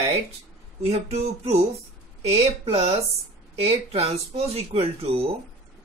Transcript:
We have to prove A plus A transpose equal to